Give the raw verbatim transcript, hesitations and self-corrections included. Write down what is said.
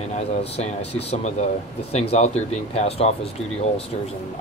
And as I was saying, I see some of the, the things out there being passed off as duty holsters, and